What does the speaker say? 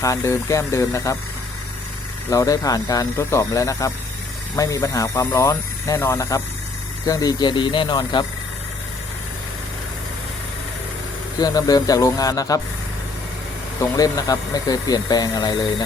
คานเดิมแก้มเดิมนะครับ เราได้ผ่านการทดสอบแล้วนะครับ ไม่มีปัญหาความร้อนแน่นอนนะครับ เครื่องดีเกียร์ดีแน่นอนครับ เครื่องเดิมๆจากโรงงานนะครับ ตรงเล่มนะครับ ไม่เคยเปลี่ยนแปลงอะไรเลยนะ